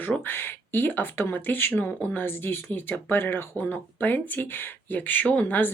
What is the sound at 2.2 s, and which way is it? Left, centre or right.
Speech, left.